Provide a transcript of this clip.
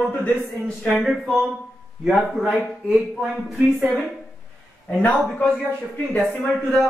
To this in standard form, you have to write 8.37, and now because you are shifting decimal to the